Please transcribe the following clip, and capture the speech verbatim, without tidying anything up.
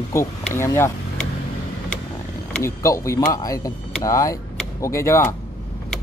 Cục anh em nhá. Như cậu với mợ ấy. Đấy, ok chưa?